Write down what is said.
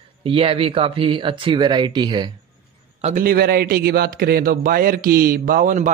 यह भी काफ़ी अच्छी वैरायटी है। अगली वैरायटी की बात करें तो बायर की 52।